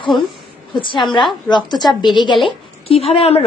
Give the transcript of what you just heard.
এখন হচ্ছে আমরা রক্তচাপ বেড়ে গেলে কিভাবে আমরা